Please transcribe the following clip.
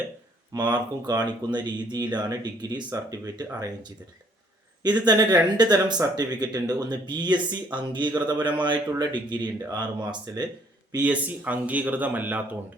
മാർക്കും കാണിക്കുന്ന രീതിയിലാണ് degree certificate arrange ചെയ്തിട്ടുള്ളത്. ഇതിൽ തന്നെ രണ്ട് തരം സർട്ടിഫിക്കറ്റ് ഉണ്ട്. ഒന്ന് PSC അംഗീകൃതപരമായിട്ടുള്ള ഡിഗ്രി ഉണ്ട്, 6 മാസത്തിൽ. PSC അംഗീകൃതമല്ലാത്തതുണ്ട്.